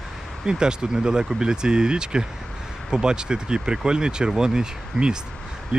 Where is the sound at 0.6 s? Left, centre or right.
Centre.